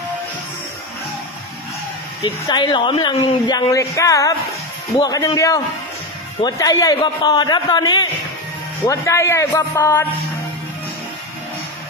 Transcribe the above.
จิตใจหลอมอย่างเหล็กกล้าครับบวกกันอย่างเดียว หัวใจใหญ่กว่าปอดครับตอนนี้ หัวใจใหญ่กว่าปอด